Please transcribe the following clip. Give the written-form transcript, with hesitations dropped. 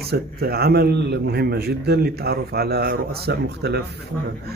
جلسة عمل مهمة جدا للتعرف على رؤساء مختلف.